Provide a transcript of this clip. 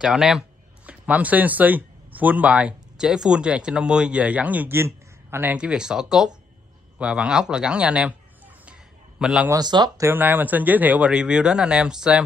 Chào anh em, mâm CNC full bài chế full cho 150 về gắn như zin. Anh em chỉ việc xỏ cốt và vặn ốc là gắn nha anh em. Mình là Quang Shop, thì hôm nay mình xin giới thiệu và review đến anh em xem.